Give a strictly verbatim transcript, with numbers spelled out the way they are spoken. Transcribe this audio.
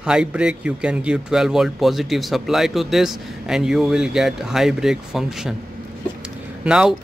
High brake, you can give twelve volt positive supply to this and you will get high brake function. Now